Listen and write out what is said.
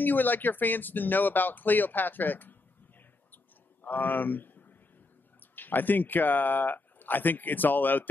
You would like your fans to know about Cleopatrick? I think it's all out